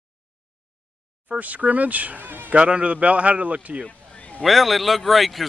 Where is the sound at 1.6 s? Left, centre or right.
Right.